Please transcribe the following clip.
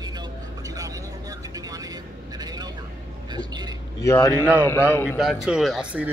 You know, but you got more work to do, my nigga. It ain't over. Let's get it. You already know, bro. We back to it. I see this.